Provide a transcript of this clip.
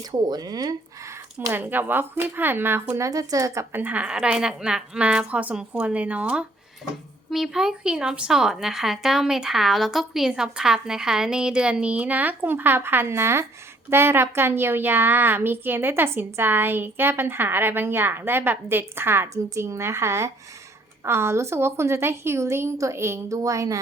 ถุน เหมือนกับว่าที่ผ่านมาคุณน่าจะเจอกับปัญหาอะไรหนักๆ มาพอสมควรเลยเนาะ มีไพ่ Queen of Swords นะคะ9ไม้เท้าแล้วก็ Queen of Cups นะคะ ในเดือนนี้นะ กุมภาพันธ์นะ ได้รับการเยียวยา มีเกณฑ์ได้ตัดสินใจ แก้ปัญหาอะไรบางอย่างได้แบบเด็ดขาดจริง ๆ นะคะรู้สึกว่าคุณจะได้ healing ตัวเองด้วยนะ